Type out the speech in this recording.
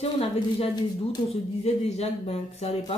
On avait déjà des doutes, on se disait déjà que ça allait pas.